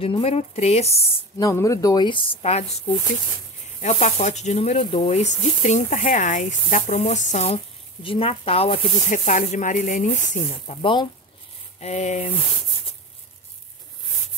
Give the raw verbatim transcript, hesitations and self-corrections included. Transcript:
De número três, não, número dois, tá? Desculpe. É o pacote de número dois, de trinta reais, da promoção de Natal aqui dos retalhos de Marilene Ensina, tá bom? É...